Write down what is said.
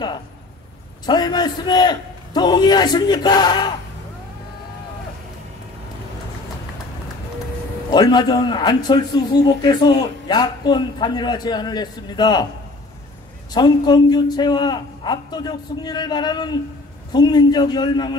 저의 말씀에 동의하십니까? 얼마 전 안철수 후보께서 야권 단일화 제안을 했습니다. 정권 교체와 압도적 승리를 바라는 국민적 열망을